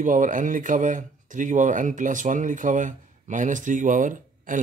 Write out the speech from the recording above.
Power N लिखा हुआ है, 3 की power N plus 1 लिखा हुआ है, -3 की पावर।